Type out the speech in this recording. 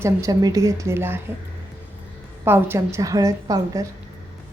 चमचा मीठ घेतलेला आहे, पाव चमचा हळद पावडर.